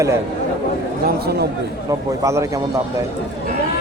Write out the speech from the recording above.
দাম 90। 90। বাজারে কেমন দাম দেয়?